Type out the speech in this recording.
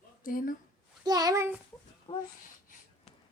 ಏನು?